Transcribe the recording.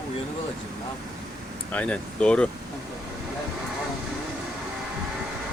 Uyanık olacağım, ne yapayım? Aynen doğru.